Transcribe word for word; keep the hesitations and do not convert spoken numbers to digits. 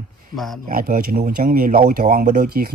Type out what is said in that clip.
បាទ អាចប្រើជំនួសអញ្ចឹងវាលយត្រង់បើដូចជា។